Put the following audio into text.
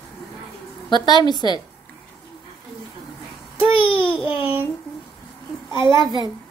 What time is it? 3 and 11.